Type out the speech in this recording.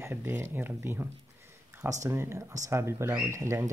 يحب يربيهم، خاصة أصحاب البلاول اللي عنده.